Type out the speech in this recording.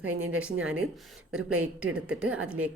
കഴിഞ്ഞതിന് ശേഷം ഞാൻ ഒരു പ്ലേറ്റ് എടുത്തിട്ട് അതിലേക്ക്